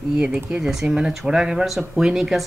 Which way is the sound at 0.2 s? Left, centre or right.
Centre.